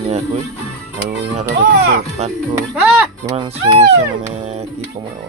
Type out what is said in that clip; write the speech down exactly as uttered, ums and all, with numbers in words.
ধুনীয়াকৈ। আৰু ইহঁতৰ দেখিছে উৎপাতবোৰ কিমান চিঞৰিছে, মানে কি ক'ম আৰু।